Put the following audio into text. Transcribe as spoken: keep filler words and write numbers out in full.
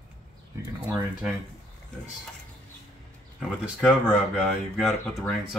You can orientate this. Now with this cover I've got, you've got to put the rain